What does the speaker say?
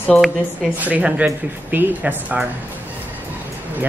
So this is 350 SR.